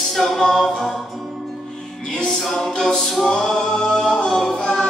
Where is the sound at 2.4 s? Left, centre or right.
Centre.